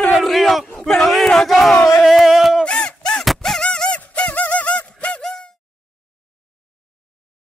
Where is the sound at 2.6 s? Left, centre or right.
Centre.